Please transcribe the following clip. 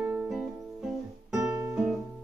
(no speech)